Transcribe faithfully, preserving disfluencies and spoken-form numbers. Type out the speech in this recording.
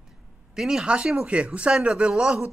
তিনি হাসি মুখে হুসাইন রাদিয়াল্লাহু।